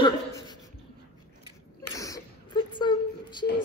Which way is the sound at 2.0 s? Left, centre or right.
Centre.